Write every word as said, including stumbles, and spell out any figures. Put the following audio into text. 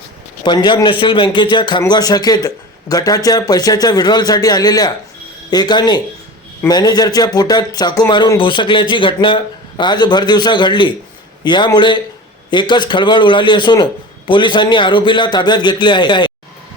Punjab national बँकेच्या खामगाव शाखेत गटाच्या पैशाच्या विड्रॉलसाठी आलेल्या एकाने मॅनेजरच्या पोटात चाकू मारून भोसकल्याची घटना आज भरदिवसा घडली. यामुळे एकच खळबळ उडाली असून पोलिसांनी आरोपीला ताब्यात घेतले आहे.